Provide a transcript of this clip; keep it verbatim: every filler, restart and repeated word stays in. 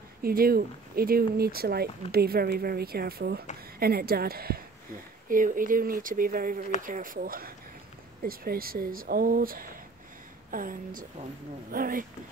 You do, you do need to like be very, very careful, innit, Dad? Yeah. You, you do need to be very, very careful. This place is old and very.